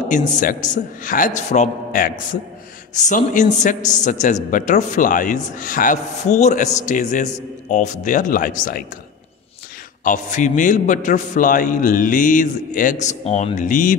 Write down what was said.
Insects hatch from eggs. Some insects such as butterflies have four stages of their life cycle. A female butterfly lays eggs on leaves.